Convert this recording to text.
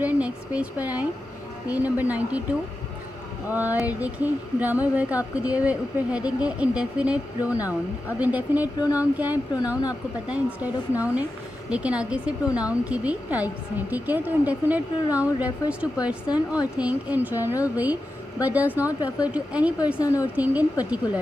Next page पर आएँ, page number 92, और देखें ग्रामर वर्क आपको दिए हुए, ऊपर हेडिंग है इंडेफिनेट प्रोनाउन। अब इंडेफिनेट प्रोनाउन क्या है? प्रोनाउन आपको पता है instead of noun है, लेकिन आगे से प्रोनाउन की भी टाइप्स हैं, ठीक है। तो indefinite pronoun refers to person or thing in general way but does not refer to any person or thing in particular।